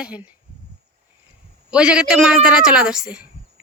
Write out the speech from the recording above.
দেখেন ওই জায়গাতে মাছ ধরা চলা ধরছে।